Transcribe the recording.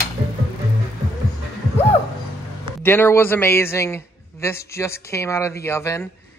Woo! Dinner was amazing. This just came out of the oven.